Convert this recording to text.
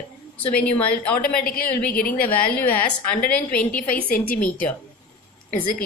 So when you automatically you will be getting the value as 125 centimeter. Is it clear?